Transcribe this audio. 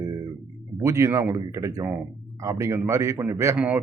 பூஜ்ஜியம் தான் உங்களுக்கு கிடைக்கும் அப்படிங்கிற மாதிரி கொஞ்சம் வேகமாக.